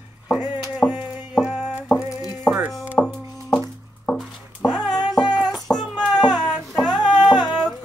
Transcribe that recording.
Eat first.